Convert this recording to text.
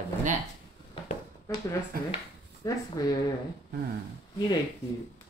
ね。あとラストね。ラストこれやるね。うん。未来っていう。